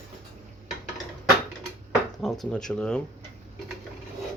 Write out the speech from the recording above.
Altını açalım.